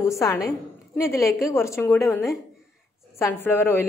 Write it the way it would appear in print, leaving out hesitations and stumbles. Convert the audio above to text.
ലൂസാണ്. ഇനി ഇതിലേക്ക് കുറച്ചും കൂടെ ഒന്ന് സൺഫ്ലവർ ഓയിൽ.